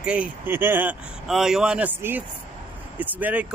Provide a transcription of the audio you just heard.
Okay. You wanna sleep? It's very